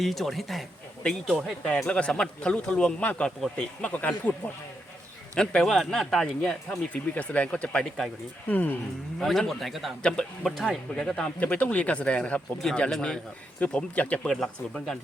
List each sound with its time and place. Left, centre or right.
0.0 s a man's voice: centre; by 4.4 s left
5.3 s speech: centre
6.7 s speech: left
8.4 s speech: left
9.1 s a man's voice: centre
10.0 s speech: centre
14.3 s speech: centre